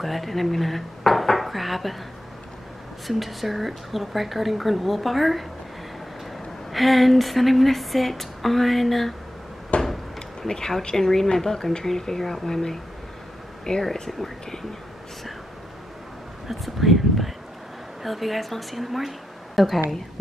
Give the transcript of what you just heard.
Good, and I'm gonna grab some dessert, a little Bright Garden granola bar, and then I'm gonna sit on the couch and read my book. I'm trying to figure out why my air isn't working, so that's the plan, but I love you guys and I'll see you in the morning. Okay.